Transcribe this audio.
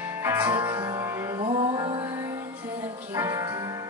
I take them more than I give them.